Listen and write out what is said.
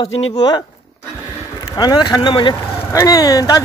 बस्दिने पो हो। खाना त खान्न मैले। अनि दाजु।